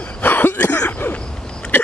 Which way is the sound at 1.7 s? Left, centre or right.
Left.